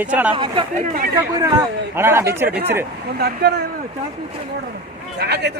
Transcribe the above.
ಬಿಚ್ಚರಣ. ಅಣ್ಣ, ಅಣ್ಣ, ಬಿಚ್ಚಿರಿ ಬಿಚ್ಚಿರಿ. ಒಂದು ಹಗ್ಗನ ಚಾಕು ಇದ್ರೆ ನೋಡೋಣ.